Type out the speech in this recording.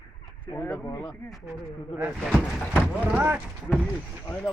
Onu da bağla. Dur, dur, dur, Yiğit. Ayna.